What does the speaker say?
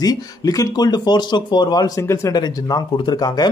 Liquid cooled 4 stroke 4 valve single cylinder engine தான் கொடுத்துருக்காங்க.